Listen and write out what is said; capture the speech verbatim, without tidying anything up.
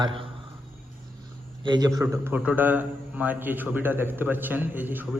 আর এই যে ফটো ফটোটা মায়ের যে ছবিটা দেখতে পাচ্ছেন, এই যে ছবি।